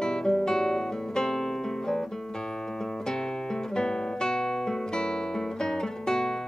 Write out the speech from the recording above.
(no speech)